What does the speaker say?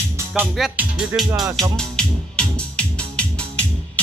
Kăng điêt, ñu dơ̆ng sấm.